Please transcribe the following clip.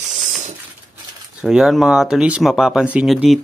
So yan mga katulis, mapapansin nyo dito.